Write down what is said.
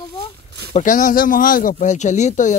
¿Por qué no hacemos algo? Pues el Chelito y